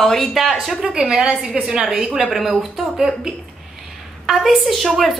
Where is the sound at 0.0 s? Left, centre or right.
Centre.